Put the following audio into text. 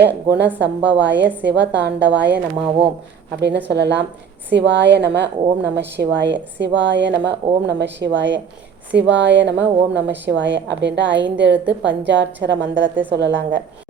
குணசம்பவாய சிவதாண்டவாய நம ஓம் அப்படின்னு சொல்லலாம். சிவாய நம ஓம் நம சிவாய, சிவாய நம ஓம் நம சிவாய, சிவாய நம ஓம் நம சிவாய அப்படின்ற 5 எழுத்து பஞ்சாட்சர மந்திரத்தை சொல்லலாங்க.